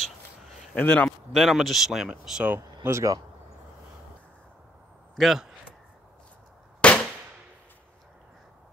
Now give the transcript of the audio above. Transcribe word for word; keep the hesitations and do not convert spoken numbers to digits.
And then I'm then I'm gonna just slam it. So let's go. Go.